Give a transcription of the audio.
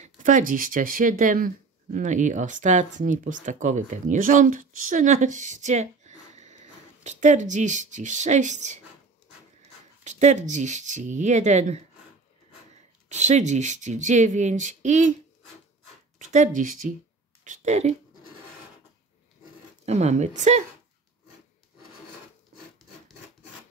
27, no i ostatni pustakowy pewnie rząd, 13, 46, 41, 39 i 44. A mamy C.